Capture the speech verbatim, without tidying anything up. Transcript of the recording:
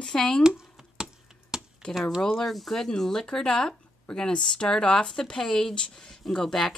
Thing. Get our roller good and liquored up. We're going to start off the page and go back.